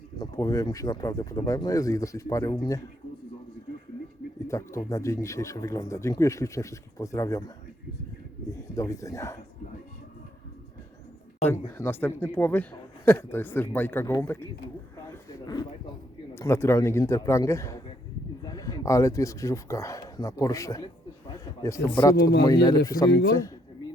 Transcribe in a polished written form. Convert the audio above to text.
No płowy mu się naprawdę podobają. No jest ich dosyć parę u mnie. I tak to na dzień dzisiejszy wygląda. Dziękuję ślicznie, wszystkich pozdrawiam i do widzenia. Następny płowy to jest też bajka gołąbek. Naturalnie Ginter Prange. Ale tu jest krzyżówka na Porsche. Jest to brat od mojej najlepszej samicy.